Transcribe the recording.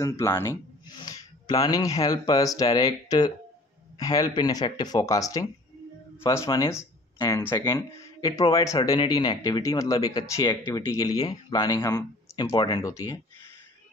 In planning. Planning help us direct, help in effective forecasting. First one is, and second, it provides certainty in activity, मतलब एक अच्छी activity के लिए planning हम important होती है।